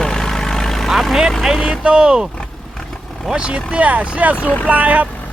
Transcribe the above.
ปั๊ม HID โต หัวฉีดเตี้ยเสื้อสูบลายครับ